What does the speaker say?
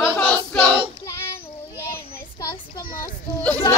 Kostką. Planujemy skok z pomostu.